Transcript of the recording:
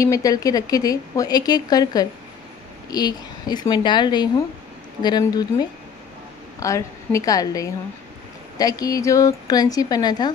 में तल के रखे थे वो एक एक कर कर एक इसमें डाल रही हूँ गरम दूध में और निकाल रही हूँ, ताकि जो क्रंची पना था।